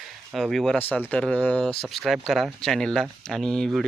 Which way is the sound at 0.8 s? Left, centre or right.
Left.